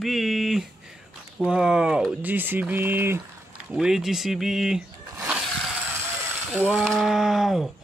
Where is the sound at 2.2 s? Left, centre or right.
Right.